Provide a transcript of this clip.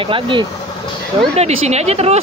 Naik lagi. Ya udah di sini aja terus.